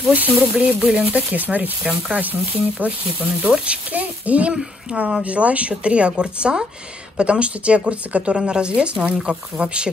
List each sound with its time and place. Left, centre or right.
0.1 s speech: right
0.7 s speech: right